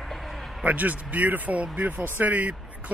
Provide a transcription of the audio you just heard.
But just beautiful, beautiful city.